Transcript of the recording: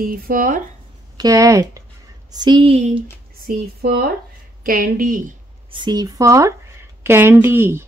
C for cat. C. C for candy. C for candy.